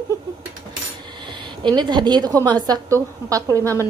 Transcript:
Ini tadi itu aku masak tuh 45 menit.